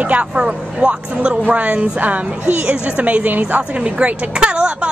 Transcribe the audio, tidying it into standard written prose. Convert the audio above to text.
Out for walks and little runs. He is just amazing, and he's also going to be great to cuddle up.